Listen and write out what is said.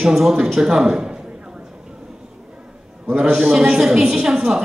Zł, czekamy. Bo na razie mamy 750 zł.